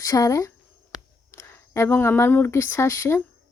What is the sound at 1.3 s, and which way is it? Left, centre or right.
A woman's voice, left.